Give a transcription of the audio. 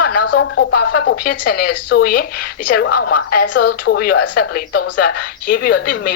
နောက်ဆုံးပို perfect ပိုဖြစ်ချင်တယ်ဆိုရင်ဒီချက်တို့အောက်မှာ answer ထိုးပြီးတော့အစက်ကလေး3စက်ရေးပြီးတော့တိမေ။